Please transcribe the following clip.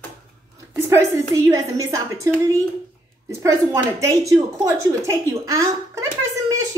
This person see you as a missed opportunity. This person want to date you or court you or take you out. Because that person miss